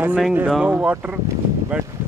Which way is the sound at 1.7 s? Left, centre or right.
Centre.